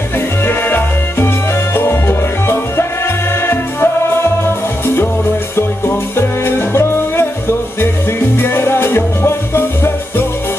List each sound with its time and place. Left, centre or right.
0.5 s music: left
5.6 s music: left